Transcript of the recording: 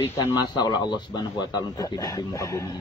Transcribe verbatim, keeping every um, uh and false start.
Diberikan masa oleh Allah Subhanahu wa taala untuk hidup di muka bumi ini.